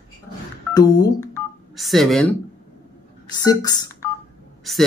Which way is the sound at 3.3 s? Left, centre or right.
Centre.